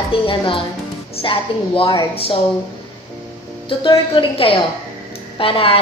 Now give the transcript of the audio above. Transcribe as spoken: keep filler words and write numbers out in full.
Ating ano, sa ating ward. So, tutour ko rin kayo para.